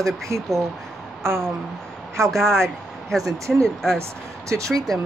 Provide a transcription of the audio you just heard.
Other people how God has intended us to treat them.